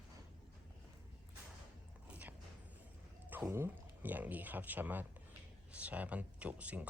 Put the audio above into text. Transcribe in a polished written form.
ครับ ถุงอย่างดีครับ สามารถ ใช้บรรจุสิ่ง